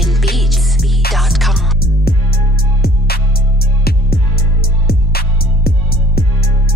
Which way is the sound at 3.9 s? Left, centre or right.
Left.